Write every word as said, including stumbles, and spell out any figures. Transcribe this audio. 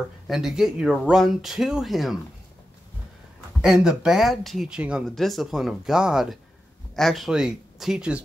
and to get you to run to him. And the bad teaching on the discipline of God actually teaches